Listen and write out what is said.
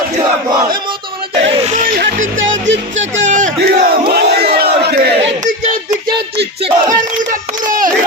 নৈহাটিতে দিচ্ছে কে? দিকে দিকে দিচ্ছে রঘুনাথপুরে।